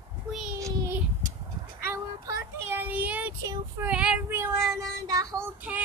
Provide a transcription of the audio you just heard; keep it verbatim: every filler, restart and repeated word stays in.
We I will post it on YouTube for everyone on the whole town.